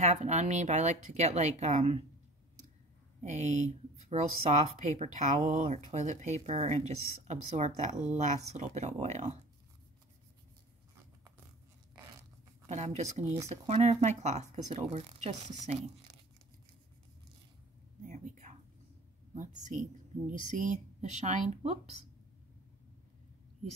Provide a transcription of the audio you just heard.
Have it on me, but I like to get like a real soft paper towel or toilet paper and just absorb that last little bit of oil. But I'm just going to use the corner of my cloth because it'll work just the same. There we go. Let's see. Can you see the shine? Whoops. You